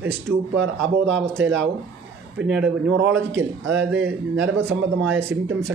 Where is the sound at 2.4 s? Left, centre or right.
Centre.